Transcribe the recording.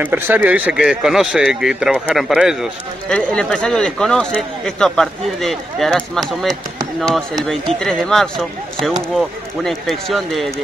Empresario dice que desconoce que trabajaran para ellos. El empresario desconoce esto a partir de hará más o menos el 23 de marzo se hubo una inspección de